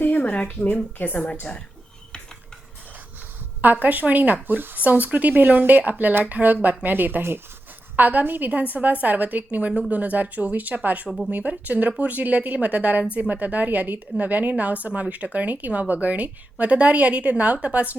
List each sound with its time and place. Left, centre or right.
0.0 s a sound: left
0.9 s a woman's voice: left
3.6 s speech: right
7.9 s a woman's voice: right